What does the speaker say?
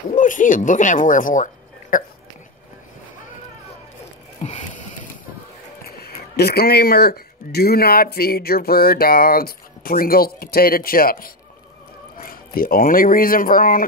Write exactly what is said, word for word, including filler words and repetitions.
What's she looking everywhere for? Disclaimer, do not feed your fur dogs Pringles potato chips. The only reason Veronica